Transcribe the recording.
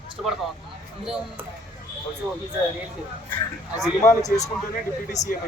ఇష్టపడతాం. అందులో so he's real hero. సినిమాలు చేసుకుంటూనే డిప్యూటీ సీఎం.